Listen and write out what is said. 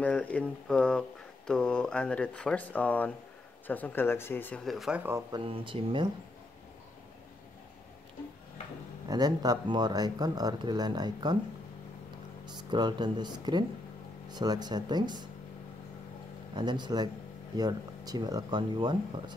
Gmail inbox to unread first on Samsung Galaxy Z Flip 5. Open Gmail and then tap more icon or three line icon, scroll down the screen, select settings, and then select your Gmail account you want. For